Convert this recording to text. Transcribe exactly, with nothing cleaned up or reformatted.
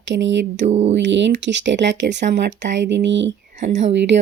ಎದ್ದು ಏನಕ್ಕಿಷ್ಟೆಲ್ಲ ಕೆಲಸ ಮಾಡ್ತಾಯಿದ್ದೀನಿ ಅನ್ನೋ ವಿಡಿಯೋ.